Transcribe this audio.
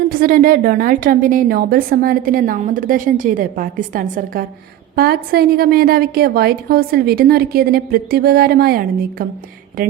President Donald ട്രംപിനെ Nobel സമ്മാനത്തിന് നാമനിർദ്ദേശം ചെയ്ത് പാകിസ്ഥാൻ സർക്കാർ. പാക് സൈനിക മേധാവിക്ക് വൈറ്റ് ഹൌസിൽ വിരുന്നൊരുക്കിയതിന് പ്രത്യുപകാരമായാണ് നീക്കം.